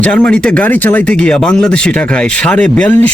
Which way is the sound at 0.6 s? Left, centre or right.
Left.